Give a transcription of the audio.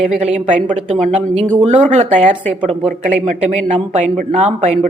சேவைகளையும் பயன்படுத்தும் வண்ணம் இங்கு உள்ளவர்களால் தயார் செய்யப்படும் பொருட்களை மட்டுமே நாம் பயன்படுத்த.